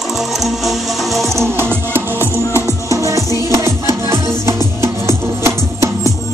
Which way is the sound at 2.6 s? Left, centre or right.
Right.